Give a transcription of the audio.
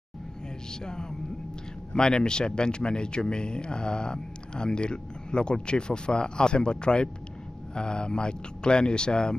Yes, my name is Benjamin Ejumi. I'm the local chief of Athemba tribe. My clan is